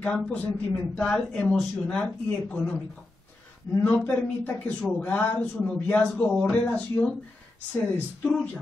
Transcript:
Campo sentimental, emocional y económico. No permita que su hogar, su noviazgo o relación se destruya.